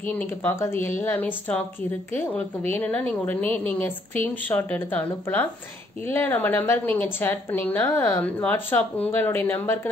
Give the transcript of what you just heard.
இன்றைக்கி பார்க்கறது எல்லாமே ஸ்டாக் இருக்குது. உங்களுக்கு வேணும்னா நீங்கள் உடனே நீங்கள் ஸ்க்ரீன்ஷாட் எடுத்து அனுப்பலாம். இல்லை நம்ம நம்பருக்கு நீங்கள் சேட் பண்ணிங்கன்னா வாட்ஸ்அப் உங்களுடைய நம்பருக்கு.